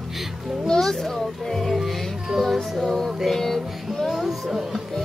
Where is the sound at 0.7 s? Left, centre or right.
Centre.